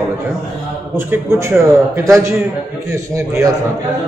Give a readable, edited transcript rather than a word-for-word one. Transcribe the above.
है, उसके कुछ पिताजी के इसने दिया था।